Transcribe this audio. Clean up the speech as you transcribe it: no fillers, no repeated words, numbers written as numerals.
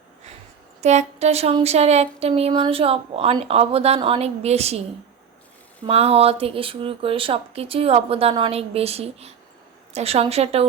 তো একটা সংসারে একটা মেয়ে মানুষের অবদান অনেক বেশি, মা হওয়া থেকে শুরু করে সব কিছুই অবদান অনেক বেশি। তাই সংসারটা।